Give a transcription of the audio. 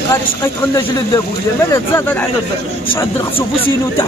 Qa-c qa yetɣenna Jlal Buya, ma la tzaḍ lɛenb. Cɛed lxsuf usinu taḥ.